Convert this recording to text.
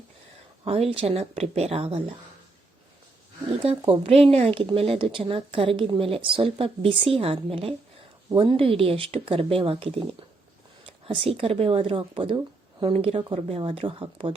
Oil ಚೆನ್ನಾಗಿ prepare ಆಗೋಲ್ಲ. ಈಗ ಕೊಬ್ಬರಿ ಎಣ್ಣೆ ಹಾಕಿದ ಮೇಲೆ ಅದು ಚೆನ್ನಾಗಿ ಕರಗಿದ ಮೇಲೆ, ಸ್ವಲ್ಪ ಬಿಸಿ ಆದಮೇಲೆ ಒಂದು ಹಿಡಿಯಷ್ಟು ಕರಿಬೇವು ಹಾಕಿದ್ದೀನಿ. ಹಸಿ ಕರಿಬೇವಾದರೂ ಹಾಕ್ಬೋದು, ಒಣಗಿರೋ ಕರಿಬೇವಾದರೂ ಹಾಕ್ಬೋದು.